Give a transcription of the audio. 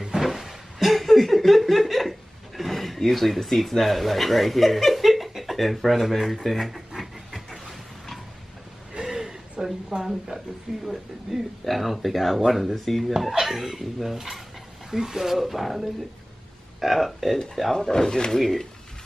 Usually the seat's not like right here in front of everything. So you finally got to see what to do. I don't think I wanted to see that, you know. You so violated. I don't know, it's just weird.